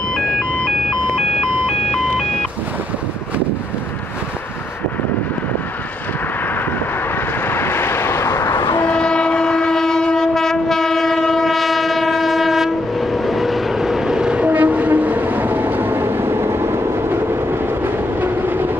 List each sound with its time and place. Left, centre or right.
7.4 s vehicle: left
8.4 s a sound: left
8.9 s train: centre; by 18.7 s right